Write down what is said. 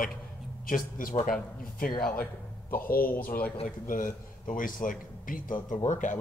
Like just this workout, you figure out like the holes or like the ways to like beat the workout.